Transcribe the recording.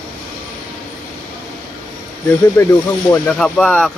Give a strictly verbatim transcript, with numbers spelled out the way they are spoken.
เดี๋ยวขึ้นไปดูข้างบนนะครับว่า